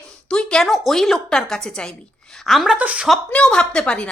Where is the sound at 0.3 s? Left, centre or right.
Centre.